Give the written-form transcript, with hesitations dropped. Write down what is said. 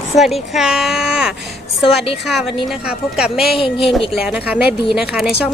สวัสดีค่ะ สวัสดีค่ะวันนี้นะคะ พบกับแม่เฮงเฮงอีกแล้วนะคะ แม่บีนะคะ ในช่อง